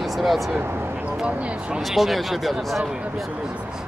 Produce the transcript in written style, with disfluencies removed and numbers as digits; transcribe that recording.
Администрации, исполняющий обязанности.